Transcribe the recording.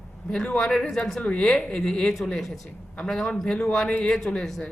Value ওয়ানের result ছিল এ, এই যে এ চলে এসেছে। আমরা যখন ভ্যালু ওয়ানে এ চলে এসেছে।